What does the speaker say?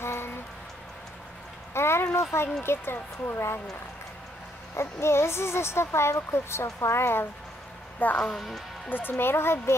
10. And I don't know if I can get the full Ragnarok. Yeah, this is the stuff I have equipped so far. I have the tomato head.